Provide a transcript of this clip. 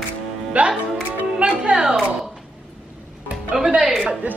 That's Michael. Over there. This